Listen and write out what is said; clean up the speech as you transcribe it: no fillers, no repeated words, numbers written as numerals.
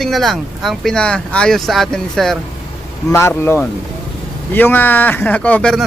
Na lang ang pinaayos sa atin ni Sir Marlon. Yung cover ng